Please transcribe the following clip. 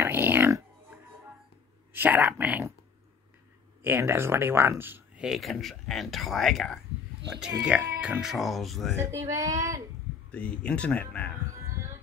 Ian. Shut up, man. Ian does what he wants. And Tiger, but Tiger controls สตีเวน the internet now.